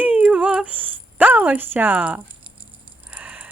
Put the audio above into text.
Диво сталося!